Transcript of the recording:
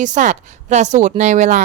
สัตว์ ประสูติในเวลา